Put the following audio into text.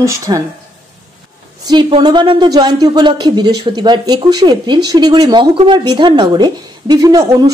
অনুষ্ঠান। শ্রী প্রণবানন্দ জয়ন্তী উপলক্ষে বৃহস্পতিবার 21শে এপ্রিল শিলিগুড়ি মহকুমার বিধাননগরে বিভিন্ন